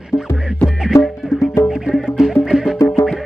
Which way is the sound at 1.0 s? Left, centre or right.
Centre.